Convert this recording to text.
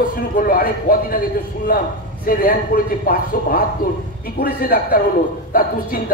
শুরু করলো, আরে কদিন আগে তো শুনলাম সে র্যাঙ্ক করেছে 572, কি করে সে ডাক্তার হলো? তার দুশ্চিন্তা।